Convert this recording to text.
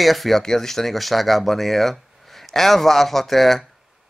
Férfi, aki az Isten igazságában él, elválhat-e?